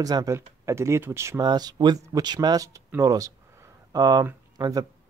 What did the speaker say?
Example, a delete which matched no rows, and the